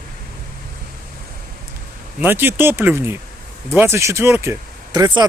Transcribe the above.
На ті топливні 24-ки 30.